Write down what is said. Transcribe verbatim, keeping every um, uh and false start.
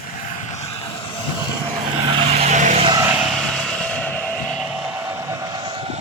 (no speech)